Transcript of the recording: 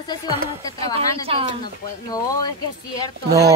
No sé si vamos a estar trabajando, entonces no puedo. No, es que es cierto. No.